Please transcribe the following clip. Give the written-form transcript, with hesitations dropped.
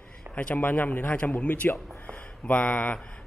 235 đến 240 triệu. Và